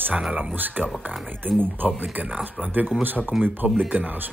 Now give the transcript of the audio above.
Sana la música bacana. Y tengo un public announcement. Antes de comenzar con mi public announcement,